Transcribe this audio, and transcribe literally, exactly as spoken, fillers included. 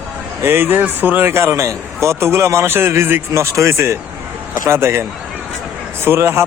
এই যে চোরের কারণে কতগুলো মানুষের রিজিক নষ্ট হয়েছে, আপনারা দেখেন চোরের হাত।